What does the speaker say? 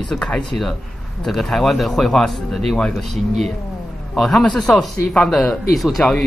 是开启了整个台湾的绘画史的另外一个新页。哦，他们是受西方的艺术教育。